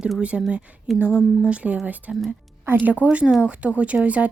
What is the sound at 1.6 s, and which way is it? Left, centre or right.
Speech, centre.